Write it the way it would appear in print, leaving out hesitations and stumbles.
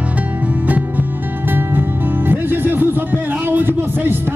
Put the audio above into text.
Veja Jesus operar onde você está.